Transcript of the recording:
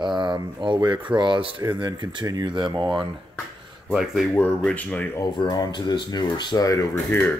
all the way across, and then continue them on like they were originally over onto this newer side over here.